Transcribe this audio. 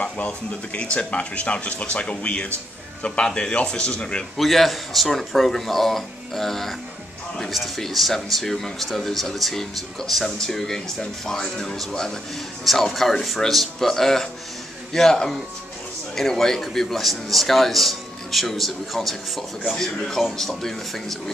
Back well from the Gateshead match, which now just looks like a weird, it's a bad day at the office, doesn't it, really? Well, yeah, I saw in a programme that our biggest defeat is 7-2 amongst others. Other teams have got 7-2 against them, 5-0s or whatever. It's out of character for us, but yeah, in a way it could be a blessing in disguise. It shows that we can't take a foot off the gas and we can't stop doing the things that we